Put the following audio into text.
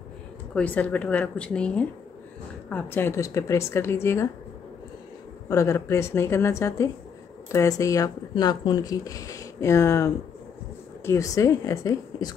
कोई सल्फेट वगैरह कुछ नहीं है। आप चाहे तो इस पर प्रेस कर लीजिएगा, और अगर प्रेस नहीं करना चाहते तो ऐसे ही आप नाखून की उससे ऐसे इसको।